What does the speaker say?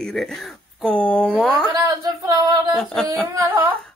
¿Cómo? Gracias, por favor, decímelo.